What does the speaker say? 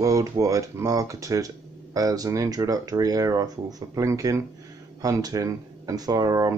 Worldwide, marketed as an introductory air rifle for plinking, hunting, and firearm